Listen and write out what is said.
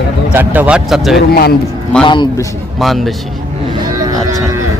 চারটা বাট চার জায়গায়। মান বেশি। মান বেশি। আচ্ছা।